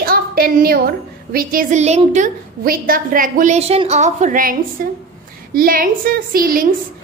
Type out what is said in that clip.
Of tenure, which is linked with the regulation of rents, lands ceilings.